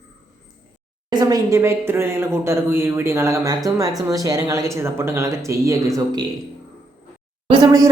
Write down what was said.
നമ്മുടെ India bike ത്രില്ലിലെ കൂട്ടുകാർക്ക് ഈ വീഡിയോ കാണാൻ മാക്സിമം ഷെയറുകളൊക്കെ ചെയ്ത് സപ്പോർട്ടുകളൊക്കെ ചെയ്യുക ഗൈസ്. ഓക്കെ, നമ്മൾ ഈ.